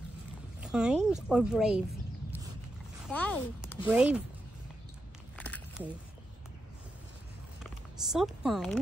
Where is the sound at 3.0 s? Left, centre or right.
Centre.